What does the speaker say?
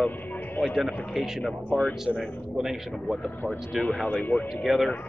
Identification of parts and explanation of what the parts do, how they work together.